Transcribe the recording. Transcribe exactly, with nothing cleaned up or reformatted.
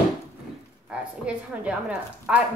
Alright, so here's how I'm gonna do it. I'm gonna, I.